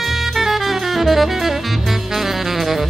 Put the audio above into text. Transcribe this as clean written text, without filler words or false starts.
(no speech)